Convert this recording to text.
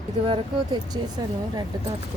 ఇదివరకు తెచ్చేసాను రెడ్ తోటకూర.